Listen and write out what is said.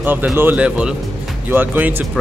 Of the low level, you are going to